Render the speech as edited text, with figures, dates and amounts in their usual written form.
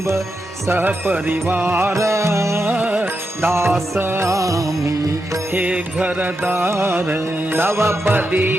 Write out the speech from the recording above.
सहपरिवार, दास आम्ही हे घरदार. तव पदी.